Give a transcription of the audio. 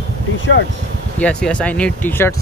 T-shirts? Yes, I need T-shirts.